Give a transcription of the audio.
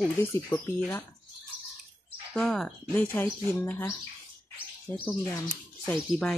ลูกได้10 กว่าปีแล้ว ก็ได้ใช้กินนะคะ ใช้ต้มยำใส่กี่ใบ